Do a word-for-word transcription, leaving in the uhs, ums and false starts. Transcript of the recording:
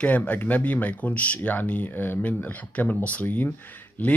أجنبي، ما يكونش يعني من الحكام المصريين. ليه؟